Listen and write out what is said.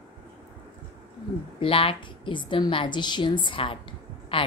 Black is the magician's hat.